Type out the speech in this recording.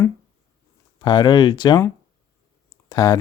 발을 정,